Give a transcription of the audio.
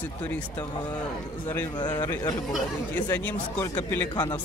Туристов рыбу ловить. И за ним сколько пеликанов.